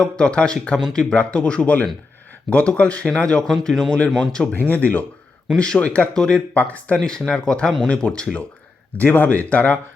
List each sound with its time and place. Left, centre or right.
0.0 s speech: centre
3.5 s speech: centre
4.5 s speech: left
5.5 s speech: centre
6.6 s speech: left
7.0 s speech: centre
9.0 s speech: left